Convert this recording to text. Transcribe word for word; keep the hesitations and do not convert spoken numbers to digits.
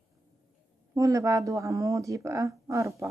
واللي بعده عمود يبقى أربعة.